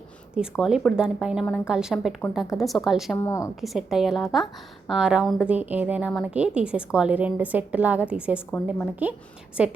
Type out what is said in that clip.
తీసుకోవాలి. ఇప్పుడు దానిపైన మనం కలశం పెట్టుకుంటాం కదా, సో కలశంకి సెట్ అయ్యేలాగా రౌండ్ది ఏదైనా మనకి తీసేసుకోవాలి. రెండు సెట్ లాగా తీసేసుకోండి మనకి సెట్.